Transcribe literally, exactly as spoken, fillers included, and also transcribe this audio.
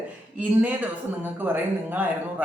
ഇന്നേ ദിവസം നിങ്ങൾക്ക് പറയും നിങ്ങളായിരുന്നു.